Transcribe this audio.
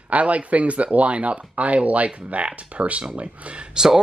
I like things that line up. I like that personally. So